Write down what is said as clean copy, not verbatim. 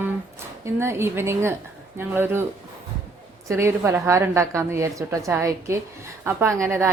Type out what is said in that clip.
ഇന്ന് ഈവനിങ് ഞങ്ങളൊരു ചെറിയൊരു പലഹാരം ഉണ്ടാക്കാമെന്ന് വിചാരിച്ചു കേട്ടോ ചായക്ക്. അപ്പോൾ അങ്ങനെ.